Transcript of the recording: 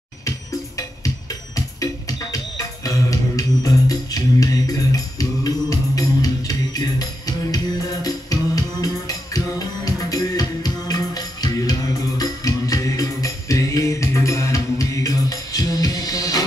Aruba, Jamaica, ooh, I wanna take you. Bermuda, Bahama, come on, pretty mama. Key Largo, Montego, baby, why don't we go? Jamaica.